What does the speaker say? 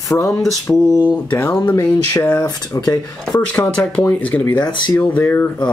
From the spool down the main shaft, okay? First contact point is going to be that seal there.